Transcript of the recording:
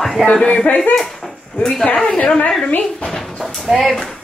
So do we replace it? We can. It don't matter to me. Babe.